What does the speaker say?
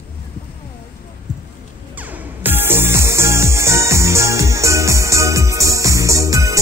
(no speech)